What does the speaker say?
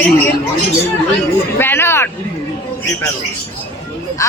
Parrot.